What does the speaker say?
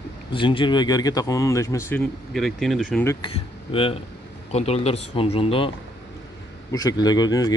Zincir ve gergi takımının değişmesi gerektiğini düşündük ve kontroller sonucunda bu şekilde gördüğünüz gibi.